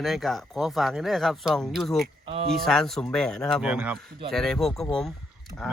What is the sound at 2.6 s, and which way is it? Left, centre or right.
Speech, centre.